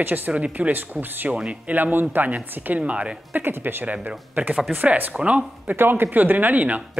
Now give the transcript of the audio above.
Piacessero di più le escursioni e la montagna anziché il mare, perché ti piacerebbero? Perché fa più fresco, no? Perché ho anche più adrenalina.